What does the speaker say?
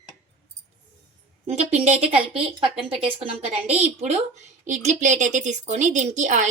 ఇంకా పిండి అయితే కలిపి పక్కన పెట్టేసుకున్నాం కదండి. ఇప్పుడు ఇడ్లీ ప్లేట్ అయితే తీసుకొని దీనికి ఆయిల్.